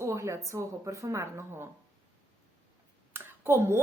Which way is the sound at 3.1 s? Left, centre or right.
Right.